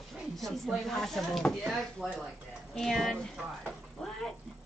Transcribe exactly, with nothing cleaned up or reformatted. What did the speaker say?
She's impossible. Yeah, I play like that. And what?